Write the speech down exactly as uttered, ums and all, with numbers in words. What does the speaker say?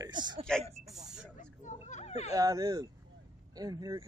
Yikes! That is. And here it